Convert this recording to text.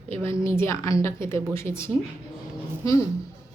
এবার নিজে আন্ডা খেতে বসেছি। হুম।